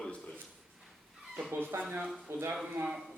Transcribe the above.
Стрий. То повстання ударна.